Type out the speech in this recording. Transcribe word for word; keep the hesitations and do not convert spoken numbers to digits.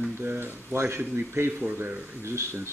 uh, why should we pay for their existence?